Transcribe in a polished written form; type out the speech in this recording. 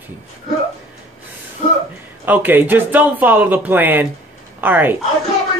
Okay, just don't follow the plan. All right. I'll cover.